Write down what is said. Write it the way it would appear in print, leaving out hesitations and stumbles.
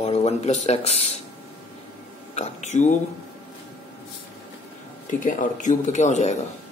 और 1 plus x का cube, ठीक है, और क्यूब का क्या हो जाएगा?